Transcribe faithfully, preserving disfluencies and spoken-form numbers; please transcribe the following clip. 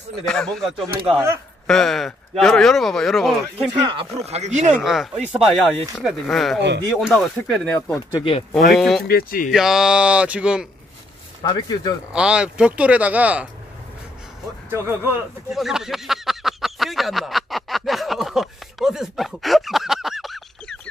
내가 뭔가 좀 뭔가. 예. 야. 열어 열어봐봐, 열어봐봐. 오늘 캠핑 앞으로 가게. 아. 니는 어, 있어봐. 야, 얘 찍어야 되니까. 네. 어, 니 온다고 특별히 내가 또 저기 바비큐 준비했지. 야, 지금 바비큐 저 아, 벽돌에다가 어, 저 그거 그거 기억이, 기억이 안 나. 내가 어, 어디서 뭐.